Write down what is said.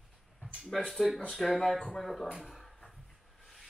Masse ting, der skal, når jeg kommer ind ad døren.